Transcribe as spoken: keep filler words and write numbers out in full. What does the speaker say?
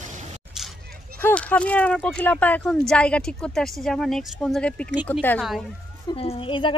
আমি আর আমার কোকিলাপা এখন জায়গা ঠিক করতে আসছি যে আমরা নেক্সট কোন জায়গায় পিকনিক করতে আসবো। হ্যাঁ, এই জায়গা।